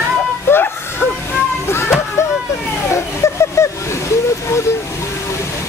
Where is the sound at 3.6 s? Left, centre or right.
Left.